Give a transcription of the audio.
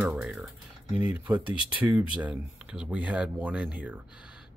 Generator. You need to put these tubes in because we had one in here.